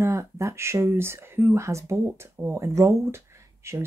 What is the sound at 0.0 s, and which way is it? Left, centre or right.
Speech, right.